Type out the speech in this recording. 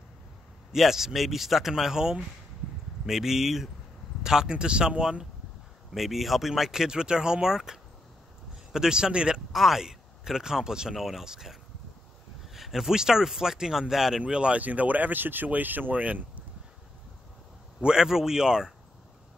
Yes, maybe stuck in my home, maybe talking to someone, maybe helping my kids with their homework, but there's something that I could accomplish and no one else can. And if we start reflecting on that and realizing that whatever situation we're in, wherever we are,